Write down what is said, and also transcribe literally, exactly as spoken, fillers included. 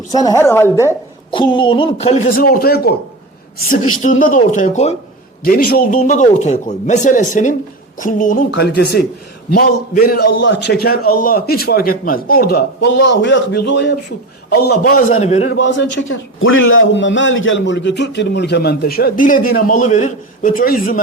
Sen her halde kulluğunun kalitesini ortaya koy. Sıkıştığında da ortaya koy. Geniş olduğunda da ortaya koy. Mesele senin kulluğunun kalitesi. Mal verir Allah, çeker Allah, hiç fark etmez. Orada vallahu yakbidu ve yebsut. Allah bazen verir, bazen çeker. Kulillahumme malikel mulke tu'til mulke men teşâ. Dilediğine malı verir ve tuizzu.